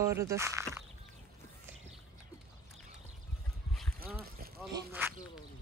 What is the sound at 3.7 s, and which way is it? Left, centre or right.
Boat, centre.